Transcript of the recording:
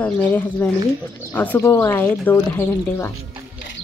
और मेरे हस्बैंड भी। और सुबह वो आए 2-2.5 घंटे बाद।